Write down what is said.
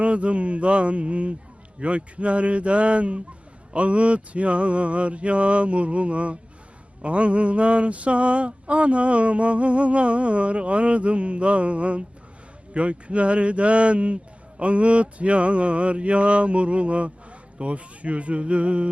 Ardımdan göklerden ağıt yağar yağmurla. Ağlarsa anam ağlar ardımdan, göklerden ağıt yağar yağmurla. Dost yüzlü.